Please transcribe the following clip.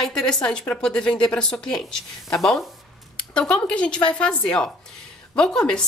Interessante para poder vender para sua cliente, tá bom? Então, como que a gente vai fazer, ó? Vou começar.